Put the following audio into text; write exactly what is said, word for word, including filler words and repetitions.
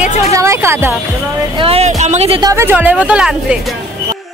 ওর জামায় কাদা। এবার আমাকে যেতে হবে জলের বোতল আনতে।